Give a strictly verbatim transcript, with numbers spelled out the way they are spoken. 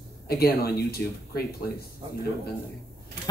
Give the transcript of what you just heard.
Again, on YouTube. Great place. If you've never been there.